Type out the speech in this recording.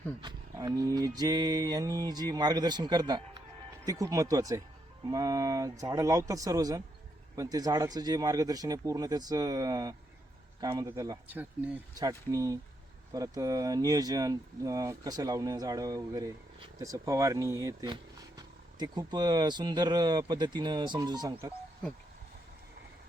आणि जे यांनी जे मार्गदर्शन करता ते खूप महत्त्वाचं आहे. मग झाडं लावतात सर्वजण, पण ते झाडाचं जे मार्गदर्शन आहे पूर्ण त्याचं काय म्हणतात त्याला, छाटणी. छाटणी, परत नियोजन, कसं लावणं झाडं वगैरे, त्याचं फवारणी, हे ते ते खूप सुंदर पद्धतीनं समजून सांगतात. ओके.